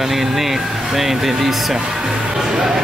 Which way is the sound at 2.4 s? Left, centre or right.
Centre.